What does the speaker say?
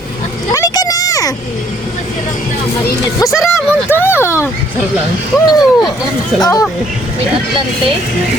Halika na! Masarap mo to! Sarap lang. Oo. Salamat eh. May Atlante.